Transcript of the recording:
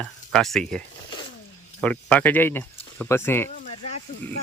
કાશી છે, થોડીક પાકે જાય ને તો પછી.